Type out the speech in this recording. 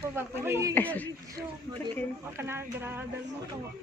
Oke. Kena.